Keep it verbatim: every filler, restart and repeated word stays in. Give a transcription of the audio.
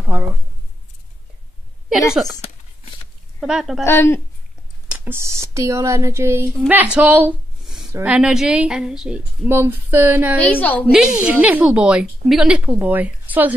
Pyro. Yeah, it does look. Not bad, not bad. Um, Steel Energy. Metal Sorry. Energy. Energy. Monferno. These are Ninja Nipple Boy. We got Nipple Boy. So.